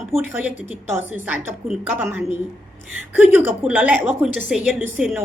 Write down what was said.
พูดเขาอยากจะติดต่อสื่อสารกับคุณก็ประมาณนี้ คืออยู่กับคุณแล้วแหละว่าคุณจะ say yes หรือ say no.